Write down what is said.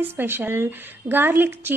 Special garlic.